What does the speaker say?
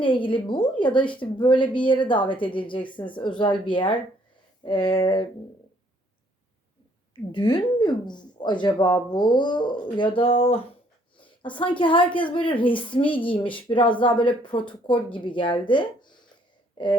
İlgili bu ya da işte böyle bir yere davet edileceksiniz, özel bir yer. Düğün mü acaba bu ya da ya sanki herkes böyle resmi giymiş, biraz daha böyle protokol gibi geldi.